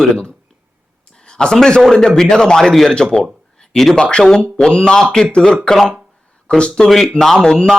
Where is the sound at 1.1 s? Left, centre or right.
Centre.